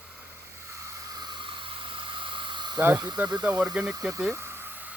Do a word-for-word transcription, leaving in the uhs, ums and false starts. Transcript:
ચાય પીતા પીતા ઓર્ગેનિક ખેતી.